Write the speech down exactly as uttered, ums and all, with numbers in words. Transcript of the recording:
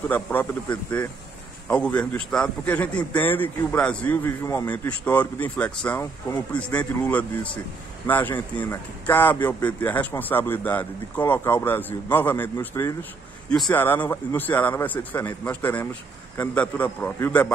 Própria do P T ao governo do Estado, porque a gente entende que o Brasil vive um momento histórico de inflexão, como o presidente Lula disse na Argentina, que cabe ao P T a responsabilidade de colocar o Brasil novamente nos trilhos, e o Ceará não vai, no Ceará não vai ser diferente, nós teremos candidatura própria. E o debate